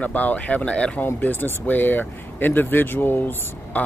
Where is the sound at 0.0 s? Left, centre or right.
Centre.